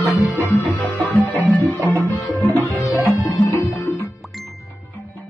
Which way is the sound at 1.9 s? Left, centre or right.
Left.